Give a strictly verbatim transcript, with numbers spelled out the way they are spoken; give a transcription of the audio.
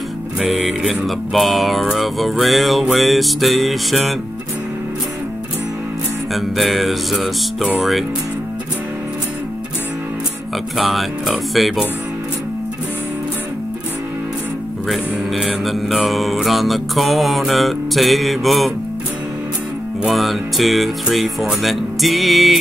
Made in the bar of a railway station. And there's a story, a kind of fable, written in the note on the corner table. One, two, three, four, and then D.